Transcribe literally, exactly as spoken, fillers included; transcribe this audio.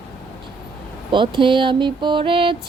পথে আমি পড়েছি।